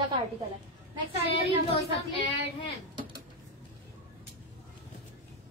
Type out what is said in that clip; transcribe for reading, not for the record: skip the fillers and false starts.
का आर्टिकल है। Next cherry blossom add है।